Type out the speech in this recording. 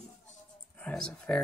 Has a very